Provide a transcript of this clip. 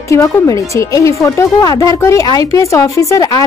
ଦେଖିବାକୁ ମିଳିଛି। ଏହି ଫଟୋକୁ ଆଧାର କରି IPS officer R.